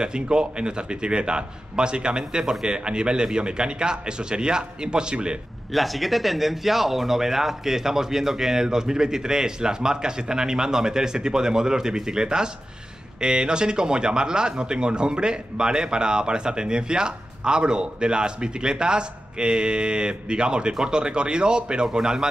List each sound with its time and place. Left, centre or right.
0.0 s speech: right
5.7 s speech: centre